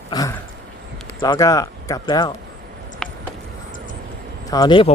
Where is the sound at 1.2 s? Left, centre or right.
Centre.